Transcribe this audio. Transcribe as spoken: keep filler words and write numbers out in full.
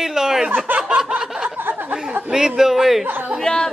Lord! Lead the way. Grabe.